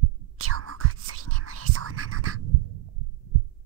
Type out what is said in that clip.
今日もぐっすり眠れそうなのだ。